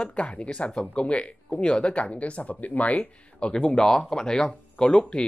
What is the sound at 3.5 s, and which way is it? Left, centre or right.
Speech, centre.